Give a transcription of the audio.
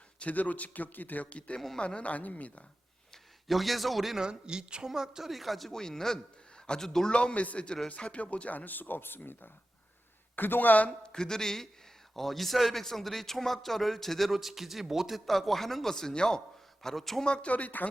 제대로 지켰기 되었기 때문만은 아닙니다. 여기에서 우리는 이 초막절이 가지고 있는 아주 놀라운 메시지를 살펴보지 않을 수가 없습니다. 그동안 그들이 이스라엘 백성들이 초막절을 제대로 지키지 못했다고 하는 것은요, 바로 초막절이